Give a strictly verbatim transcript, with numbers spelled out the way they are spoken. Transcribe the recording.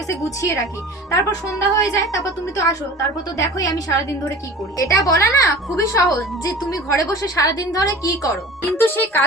গুছিয়ে রাখি। তারপর সন্ধ্যা হয়ে যায়, তারপর তুমি তো আসো, তারপর তো দেখোই আমি সারাদিন ধরে কি করি। এটা বলা না খুবই সহজ যে তুমি ঘরে বসে সারাদিন ধরে কি করো, কিন্তু সেই কাজ।